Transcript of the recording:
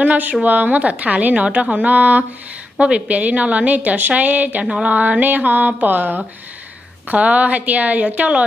Nó xua mất thật thà lên nó cho họ nó mất bị biển đi nó là nè cho say cho nó là nè họ bỏ khó hay tia giờ cho.